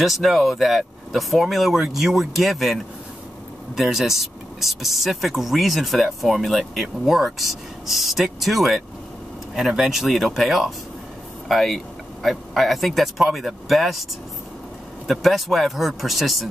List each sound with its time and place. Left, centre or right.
0.0 s speech: centre
15.0 s speech: centre